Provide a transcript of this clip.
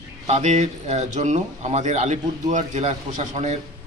তাদের জন্য আমাদের আলিপুরদুয়ার জেলা প্রশাসনের।